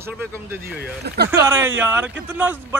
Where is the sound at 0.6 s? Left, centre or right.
Right.